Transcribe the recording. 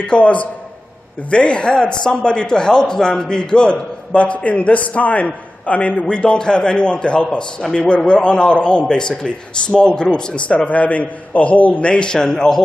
Because they had somebody to help them be good, but in this time, I mean, we don't have anyone to help us. I mean, we're on our own, basically. Small groups instead of having a whole nation, a whole